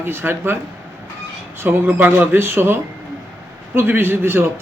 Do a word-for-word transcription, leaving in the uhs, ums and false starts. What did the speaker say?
বাকি ষাট ভাগ সমগ্র বাংলাদেশ সহ প্রতিবেশী দেশে রপ্তানি।